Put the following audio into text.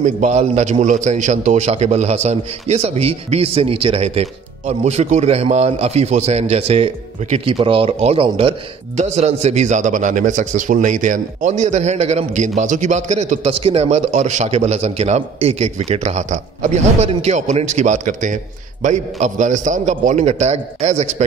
इकबाल, नजमुल हुसैन शंतो, शाकिब अल हसन ये सभी 20 से नीचे रहे थे और मुशफिकुर रहमान, अफीफ हुसैन जैसे विकेट कीपर और ऑलराउंडर 10 रन से भी ज्यादा बनाने में सक्सेसफुल नहीं थे। On the other hand अगर हम गेंदबाजों की बात करें तो तस्किन अहमद और शाकिब अल हसन के नाम एक एक विकेट रहा था। अब यहां पर इनके ओपोनेंट्स की बात करते हैं। भाई अफगानिस्तान का bowling attack as expected.